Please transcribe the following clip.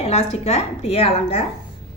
எலாஸ்டிக்கை இப்படியே அளங்க.